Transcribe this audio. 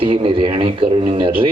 એની રહેણી કરણીને.